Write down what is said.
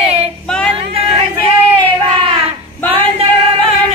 બંધ જેવા બંધ.